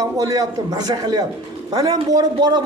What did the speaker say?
Olyapti, maza qilyapti. Man ham borib.